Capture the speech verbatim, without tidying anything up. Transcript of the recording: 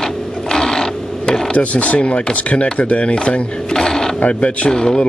It doesn't seem like it's connected to anything. I bet you the little